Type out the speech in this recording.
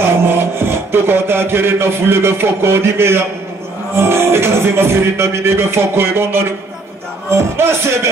Tokota kere na fule be foko di meya. E ka fe ma firi na mine be foko e bongano.